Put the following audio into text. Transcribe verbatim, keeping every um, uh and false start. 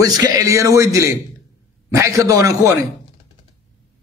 Way iska celiyeenoo way dileen. Maxay ka dooneen kuwani?